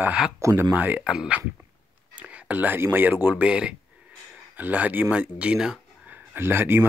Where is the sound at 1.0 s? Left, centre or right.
Centre.